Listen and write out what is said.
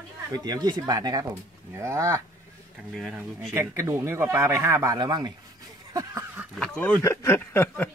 ก๋วยเตี๋ยว 20 บาทนะครับผม เดี๋ยว ทั้งเนื้อทั้งลูกชิ้น แค่กระดูกนี่ก็ปาไป 5 บาทแล้วมั้งนี่ เดี๋ยวก่อน